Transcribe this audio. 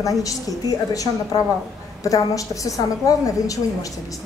Канонический, ты обречен на провал, потому что все самое главное, вы ничего не можете объяснить.